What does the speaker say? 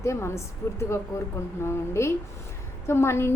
మనస్ఫూర్తిగా కోరుకుంటున్నామండి. సో మన.